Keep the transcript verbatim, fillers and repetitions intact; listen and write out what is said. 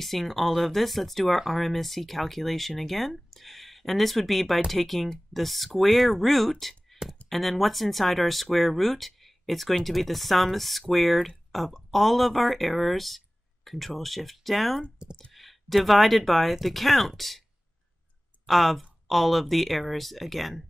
Seeing all of this, let's do our R M S E calculation again. And this would be by taking the square root, and then what's inside our square root? It's going to be the sum squared of all of our errors, Control Shift down, divided by the count of all of the errors again.